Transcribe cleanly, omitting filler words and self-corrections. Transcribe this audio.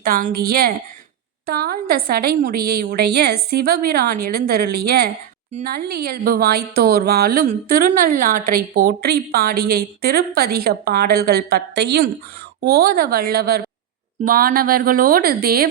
தாங்கிய தாழ்ந்த சடைமுடியை உடைய சிவபிரான் எழுந்தருளிய நல்லியல்பு வாய்த்தோர் வாழும் திருநள்ளாற்றைப் போற்றிப் பாடிய இத்திருப்பதிகப் பாடல்கள் பத்தையும் ஓத வல்லவர் வானவர்களோடு.